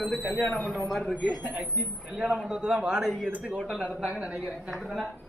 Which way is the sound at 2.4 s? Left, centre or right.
Centre.